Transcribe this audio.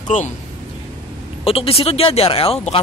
Chrome. Untuk di situ dia DRL, bukan.